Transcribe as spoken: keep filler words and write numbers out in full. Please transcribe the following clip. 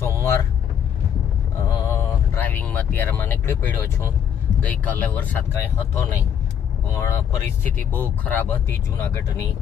સોમવાર. ડ્રાઇવિંગમાં અત્યારે નીકળી પડ્યો છું. ગઈકાલે વરસાદ કાંઈ હતો નહીં, પણ પરિસ્થિતિ બહુ ખરાબ હતી જુનાગઢની.